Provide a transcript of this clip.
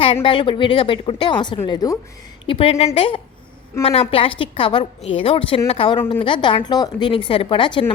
Hand బ్యాగ్లో విడిగా పెట్టుకుంటే అవసరం లేదు. ఇప్పుడు ఏంటంటే మన ప్లాస్టిక్ కవర్ ఏదో ఒకటి చిన్న కవర్ ఉంటుంది కదా, దాంట్లో దీనికి సరిపడా చిన్న.